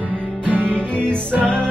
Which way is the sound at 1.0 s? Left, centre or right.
Left.